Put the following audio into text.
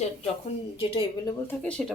যখন যেটা অ্যাভেলেবল থাকে সেটা।